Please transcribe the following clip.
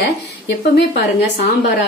எப்பவுமே பாருங்க, சாம்பார்.